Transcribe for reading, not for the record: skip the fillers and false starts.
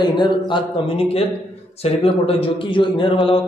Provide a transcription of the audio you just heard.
Inner are communicate cerebral cortex, जो कि जो इनर वाला।